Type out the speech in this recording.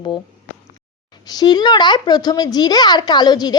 শিলনোড়ায় প্রথমে জিরে আর কালো জিরে।